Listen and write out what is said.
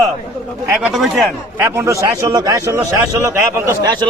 এক কত কইছেন? 15, 60, 16, 16, 60, 16, 50, 60।